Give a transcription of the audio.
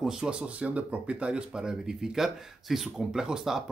Con su asociación de propietarios para verificar si su complejo está